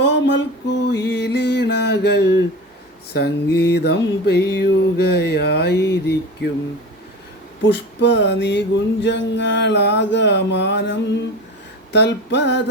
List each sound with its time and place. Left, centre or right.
0.0 s a sound: left
0.9 s music: left
7.7 s music: left